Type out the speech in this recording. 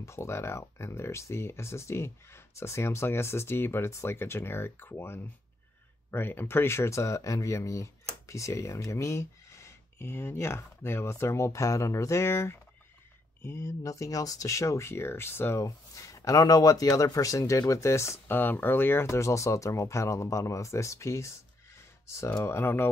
Pull that out, and there's the SSD. It's a Samsung SSD, but it's like a generic one, right? I'm pretty sure it's a NVMe, PCIe NVMe. And yeah, they have a thermal pad under there, and nothing else to show here. So I don't know what the other person did with this earlier. There's also a thermal pad on the bottom of this piece. So I don't know.